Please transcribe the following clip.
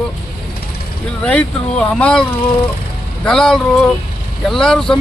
ಇಲ್ಲಿ ರೈತರು, ಹಮಾಲರು, ದಲಾಲರು ಎಲ್ಲರೂ.